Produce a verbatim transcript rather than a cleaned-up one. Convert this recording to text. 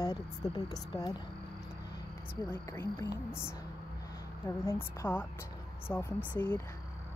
It's the biggest bed because we like green beans. Everything's popped. It's all from seed.